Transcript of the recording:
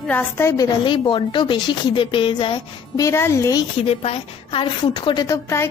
রাস্তায় বেরালেই বড্ড বেশি খিদে পেয়ে যায়, বেরালেই খিদে পায়। আর ফুডকোর্টে তো প্রায়।